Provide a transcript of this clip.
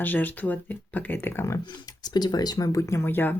жертвувати пакетиками. Сподіваюсь, в майбутньому я